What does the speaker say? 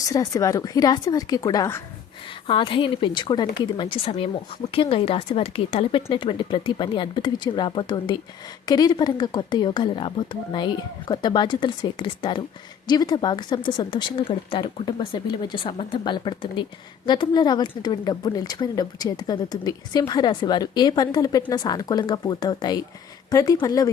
రాశి వారు, ఈ రాశి వారికి కూడా ఆదాయాన్ని పెంచుకోవడానికి ఇది మంచి సమయము. ముఖ్యంగా ఈ రాశి వారికి తలపెట్టినటువంటి ప్రతి పని అద్భుత విజయం రాబోతోంది. కెరీర్ పరంగా కొత్త యోగాలు రాబోతూ ఉన్నాయి. కొత్త బాధ్యతలు స్వీకరిస్తారు. జీవిత భాగస్వామితో సంతోషంగా గడుపుతారు. కుటుంబ సభ్యుల మధ్య సంబంధం బలపడుతుంది. గతంలో రావాల్సినటువంటి డబ్బు, నిలిచిపోయిన డబ్బు చేతికి అందుతుంది. సింహరాశి వారు ఏ పని తలపెట్టినా సానుకూలంగా పూర్తవుతాయి. ప్రతి పనిలో.